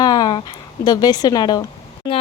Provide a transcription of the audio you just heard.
దొబ్బేస్తున్నాడో.